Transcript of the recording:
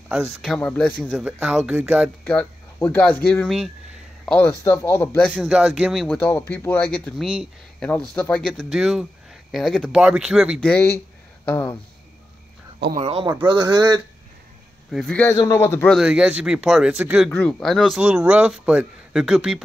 I just count my blessings of how good God got, what God's given me, all the stuff, all the blessings God's given me with all the people I get to meet and all the stuff I get to do. And I get to barbecue every day. On my brotherhood. If you guys don't know about the brotherhood, you guys should be a part of it. It's a good group. I know it's a little rough, but they're good people.